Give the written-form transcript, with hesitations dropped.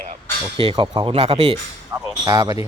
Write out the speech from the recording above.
ครับ โอเคขอบคุณมากครับพี่ ครับผม ครับสวัสดี